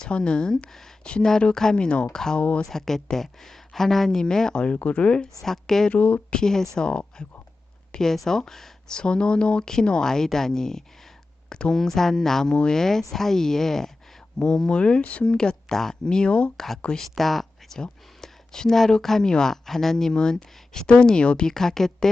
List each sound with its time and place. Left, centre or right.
0.0 s speech: centre
2.6 s speech: centre
5.4 s speech: centre
5.9 s speech: left
6.3 s speech: centre
7.9 s speech: centre
9.0 s speech: centre
16.6 s speech: centre
21.5 s speech: centre